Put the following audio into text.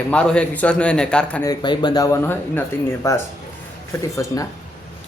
મારો હે, એક વિશ્વાસનો હે ને કારખાને એક ભાઈબંધ આવવાનો હોય, એના તીનની પાસ 31ના.